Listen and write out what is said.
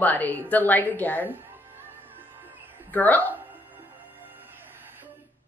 Body. The leg again. Girl?